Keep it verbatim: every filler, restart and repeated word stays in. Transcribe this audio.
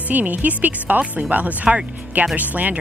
See me, he speaks falsely while his heart gathers slander.